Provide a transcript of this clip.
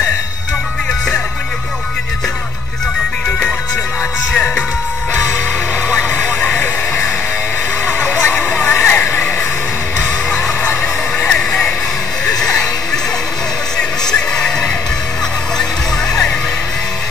Don't be upset when you're broke and you're done, 'cause I'ma be the one till I jet. Why you wanna hate me? I know why you wanna hate me. I know why you wanna hate me. 'Cause hate is all the bullets in the shit like me. I know why you wanna hate me.